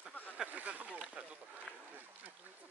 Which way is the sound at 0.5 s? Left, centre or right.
Right.